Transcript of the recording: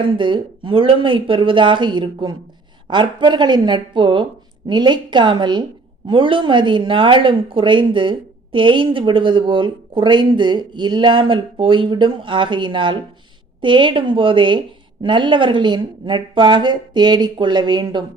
முழுமை பெறுவதாக இருக்கும். அற்பர்களின் நட்போ நிலைக்காமல் முழுமதி நாளும் குறைந்து தேய்ந்து விடுவது போல் குறைந்து இல்லாமல் போய்விடும். ஆகையினால் தேடும் போதே நல்லவர்களின் நட்பாக தேடிக்கொள்ள வேண்டும்.